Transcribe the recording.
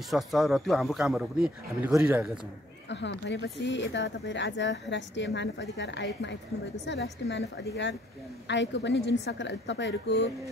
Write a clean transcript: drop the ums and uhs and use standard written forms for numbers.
विश्वास छ र त्यो हाम्रो कामहरू पनि हामीले गरिरहेका छौँ। भनेपछि यता तपाईँहरू आज राष्ट्रिय मानव अधिकार आयोगमा आइपुग्नु भएको छ। राष्ट्रिय मानव अधिकार आयोगको पनि जुन तपाईँहरूको।